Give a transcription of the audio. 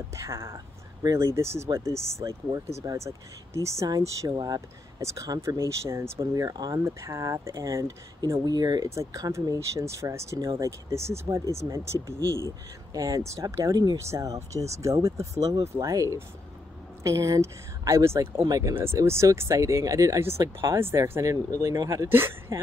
Path. Really, this is what this like work is about. It's like these signs show up as confirmations when we are on the path, and you know, it's like confirmations for us to know like this is what is meant to be, and stop doubting yourself, just go with the flow of life. And I was like, oh my goodness, it was so exciting. I just like paused there because I didn't really know how to